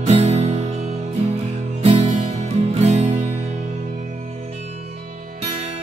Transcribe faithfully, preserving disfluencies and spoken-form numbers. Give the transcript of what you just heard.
(no speech)